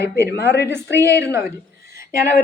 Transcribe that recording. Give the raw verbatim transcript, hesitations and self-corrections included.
പെരുമാറിയൊരു സ്ത്രീയായിരുന്നു അവർ. ഞാൻ.